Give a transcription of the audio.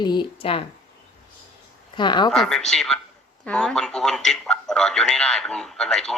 หลีจ้ะค่ะเอา กับ FC เพิ่น จ้า ผู้เพิ่นติดตลอดอยู่ในไลน์เพิ่นได้ทุง